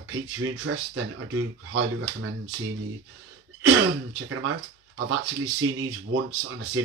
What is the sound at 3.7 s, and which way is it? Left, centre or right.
Speech, right.